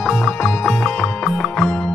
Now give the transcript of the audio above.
(no speech)